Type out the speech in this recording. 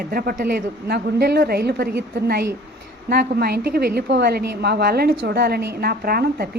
నిద్రపట్టలేదు. నా గుండెల్లో రైళ్లు పరిగెత్తున్నాయి. నాకు మా ఇంటికి వెళ్ళిపోవాలని, మా వాళ్ళని చూడాలని నా ప్రాణం.